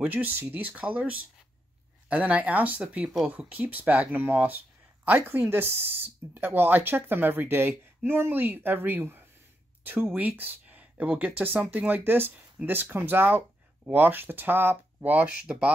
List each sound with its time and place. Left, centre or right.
0.0 s speech: right
15.0 s speech: right